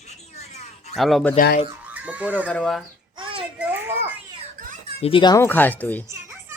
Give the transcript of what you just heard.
હાલો બધા બપોરો કરવા. હિતિકા, શું ખાસ તું?